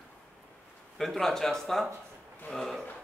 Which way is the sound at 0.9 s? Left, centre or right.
Centre.